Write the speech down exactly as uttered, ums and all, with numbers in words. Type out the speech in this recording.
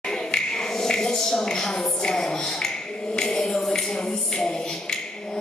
Let's show 'em how it's done. It ain't over till we say.